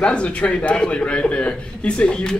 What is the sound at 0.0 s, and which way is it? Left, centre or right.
A man's voice, centre.